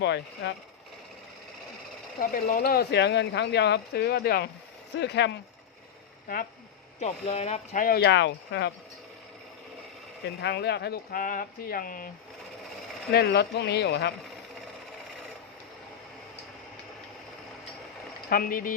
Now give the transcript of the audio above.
บ่อยๆนะครับ ถ้าเป็น roller เสียเงินครั้งเดียวครับ ซื้อกระเดื่องซื้อ cam นะครับ จบเลยนะครับ ใช้ยาวๆนะครับ เป็นทางเลือกให้ลูกค้าครับที่ยัง เล่นรถพวกนี้อยู่ครับ ทำดี